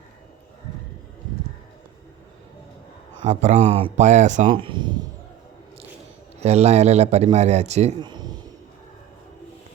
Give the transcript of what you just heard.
அப்புறம் பாயாசம் எல்லாம் இலையில பரிமாறியாச்சு.